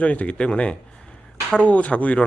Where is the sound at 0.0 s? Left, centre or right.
Centre.